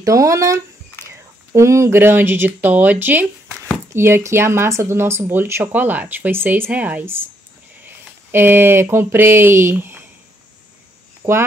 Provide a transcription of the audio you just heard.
Azeitona, um grande de Toddy e aqui a massa do nosso bolo de chocolate, foi R$ 6. Comprei